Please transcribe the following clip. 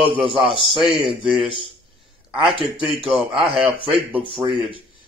Others are saying this. I can think of, I have Facebook friends.